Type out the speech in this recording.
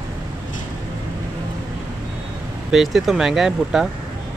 बेचते तो महंगा है भुट्टा।